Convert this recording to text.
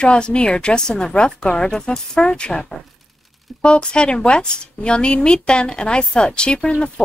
Draws near, dressed in the rough garb of a fur trapper. Folks heading west? You'll need meat then, and I sell it cheaper in the